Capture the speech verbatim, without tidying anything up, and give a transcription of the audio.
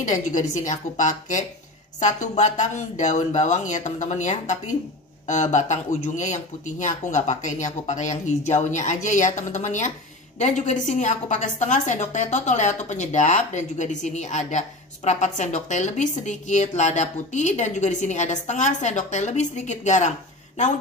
Dan juga di sini aku pakai satu batang daun bawang ya teman-teman ya. Tapi e, batang ujungnya yang putihnya aku nggak pakai, ini aku pakai yang hijaunya aja ya teman-teman ya. Dan juga di sini aku pakai setengah sendok teh totole atau penyedap. Dan juga di sini ada seperempat sendok teh lebih sedikit lada putih. Dan juga di sini ada setengah sendok teh lebih sedikit garam. Nah,